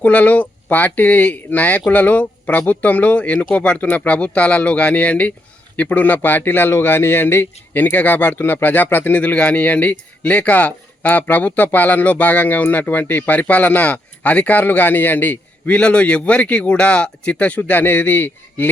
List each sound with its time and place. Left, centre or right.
0.0 s speech: left